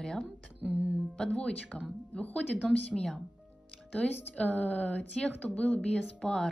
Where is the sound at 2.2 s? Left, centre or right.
Left.